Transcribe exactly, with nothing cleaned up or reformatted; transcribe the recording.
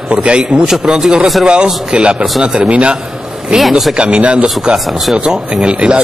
Porque hay muchos pronósticos reservados que la persona termina yéndose caminando a su casa, ¿no es cierto? En el, en La,